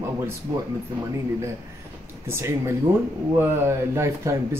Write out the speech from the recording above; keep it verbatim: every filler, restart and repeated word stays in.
أول أسبوع من ثمانين إلى تسعين مليون، و lifetime.